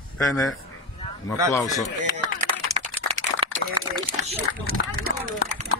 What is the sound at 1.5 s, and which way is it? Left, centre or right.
Speech, centre.